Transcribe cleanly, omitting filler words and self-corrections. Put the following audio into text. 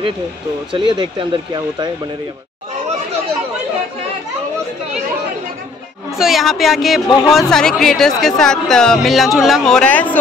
है। तो चलिए देखते हैं अंदर क्या होता है, बने रहिए हमारे। यहाँ पे आके बहुत सारे क्रिएटर्स के साथ मिलना जुलना हो रहा है।